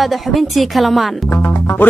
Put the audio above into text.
Xubintii Kalamaan.